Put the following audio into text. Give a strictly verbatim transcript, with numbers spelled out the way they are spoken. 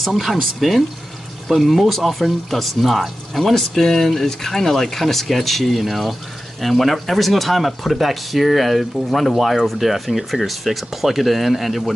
Sometimes spin, but most often does not. And when it spin, it's kind of like kind of sketchy, you know. And whenever every single time I put it back here, I run the wire over there, I figure, figure it's fixed. I plug it in and it would